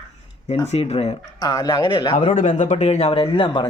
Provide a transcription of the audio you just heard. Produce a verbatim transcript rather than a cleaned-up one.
N C dryer. ആ, അല്ല, അങ്ങനെയല്ല. അവരോട് ബന്ധപ്പെട്ട് കഴിഞ്ഞാൽ അവരെല്ലാം പറഞ്ഞു.